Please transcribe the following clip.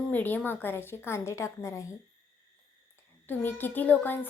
Medium आकाराचे कांदे टाकणार आहे. तुम्ही किती लोकांसाठी